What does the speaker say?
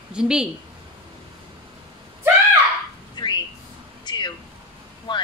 Junbi. 3, 2, 1.